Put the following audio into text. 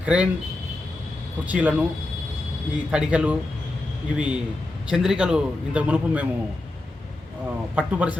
Crane కుర్చీలను, ఈ తడికలు, ఇవి చంద్రికలు ఇంతకు మునుపు మేము పట్టు.